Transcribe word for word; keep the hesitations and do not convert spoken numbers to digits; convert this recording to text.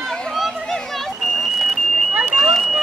Robert and Wes. Are those